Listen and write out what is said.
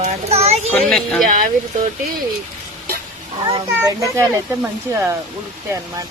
కొన్ని. ఈ ఆవిరితోటి బెండకాయలు అయితే మంచిగా ఉడుకుతాయి అన్నమాట.